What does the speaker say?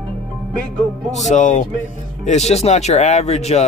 So it's just not your average